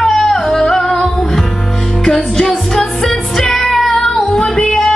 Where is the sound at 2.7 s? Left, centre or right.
Centre.